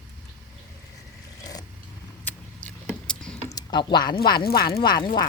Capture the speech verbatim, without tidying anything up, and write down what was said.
ออกหวานหวานหวานหวานหวาน